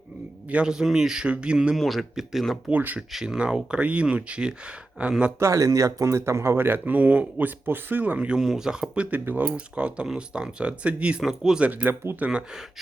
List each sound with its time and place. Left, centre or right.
0.4 s speech: centre
1.7 s speech: centre
2.6 s speech: right
3.1 s speech: centre
5.4 s speech: right; by 9.0 s centre
9.0 s speech: right
9.6 s speech: centre
11.6 s speech: right
12.3 s speech: centre